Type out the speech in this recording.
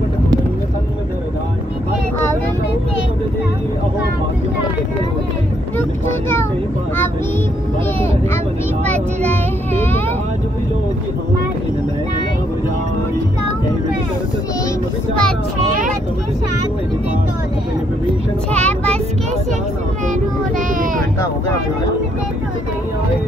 अभी मैं देखता हूँ कहाँ पे जाना है। रुक तो जाओ। अभी बज रहे हैं 6:07 हो रहे हैं। 6:06 हो रहे हैं। घंटा हो गया।